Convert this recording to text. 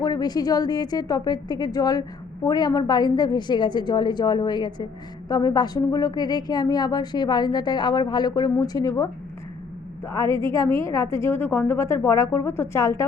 করে বেশি জল দিয়েছে, টপের থেকে জল পড়ে আমার বারান্দা ভেসে গেছে, জলে জল হয়ে গেছে। তো আমি বাসনগুলোকে রেখে আমি আবার সেই বারান্দাটা আবার ভালো করে মুছে নেব। তো আর এদিকে আমি রাতে যেহেতু গন্ধপাতার বড়া করব, তো চালটাও।